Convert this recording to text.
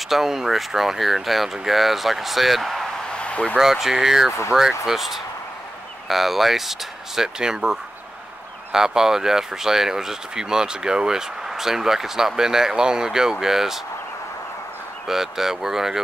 Stone Restaurant here in Townsend, guys. Like I said, we brought you here for breakfast last September. I apologize for saying it was just a few months ago. It seems like it's not been that long ago, guys. But we're going to go